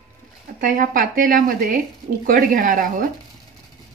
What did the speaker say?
आता ह्या पातेल्यामध्ये उकड घेणार आहोत.